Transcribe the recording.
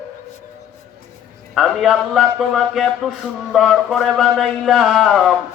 আমি আল্লাহ তোমাকে এত সুন্দর করে বানাইলাম।